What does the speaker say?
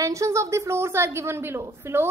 Dimensions of the floors are given below. Floor